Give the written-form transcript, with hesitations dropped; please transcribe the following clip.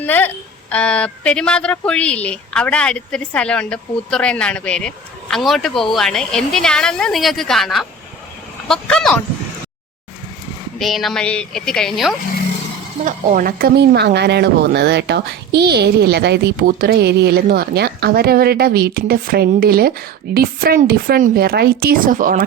ഇന്ന് പെരുമാതുറപ്പുഴയില്ലേ, അവിടെ അടുത്തൊരു സ്ഥലമുണ്ട്, പൂത്തുറ എന്നാണ് പേര്. അങ്ങോട്ട് പോവുകയാണ്. എന്തിനാണെന്ന് നിങ്ങൾക്ക് കാണാം. അപ്പൊ കമോൺ. ദേ നമ്മൾ എത്തിക്കഴിഞ്ഞു. നമ്മൾ ഉണക്കമീൻ വാങ്ങാനാണ് പോകുന്നത് കേട്ടോ. ഈ ഏരിയയിൽ, അതായത് ഈ പൂത്തുറ ഏരിയയിലെന്ന് പറഞ്ഞാൽ അവരവരുടെ വീട്ടിന്റെ ഫ്രണ്ടിൽ different different varieties of.